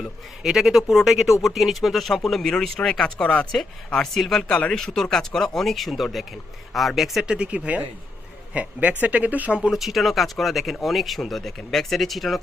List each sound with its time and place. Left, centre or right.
0.0 s speech: centre; by 9.6 s right
9.6 s speech: centre